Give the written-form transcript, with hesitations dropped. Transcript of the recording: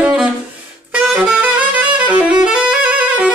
(no speech)